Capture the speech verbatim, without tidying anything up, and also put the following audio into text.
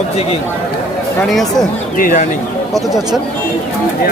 সবজি king. Running আছে? জি, running. কত চাচ্ছেন?